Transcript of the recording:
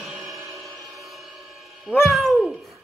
Wow.